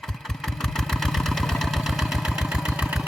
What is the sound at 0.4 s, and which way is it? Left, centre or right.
Vehicle, centre.